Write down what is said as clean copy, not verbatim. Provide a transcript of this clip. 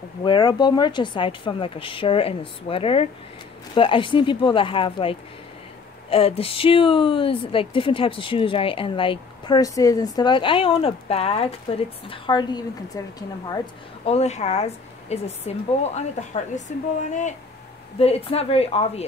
wearable merch aside from like a shirt and a sweater. But I've seen people that have like the shoes, like different types of shoes, right? And like purses and stuff. Like I own a bag, but it's hardly even considered Kingdom Hearts. All it has is a symbol on it, the Heartless symbol on it, but it's not very obvious.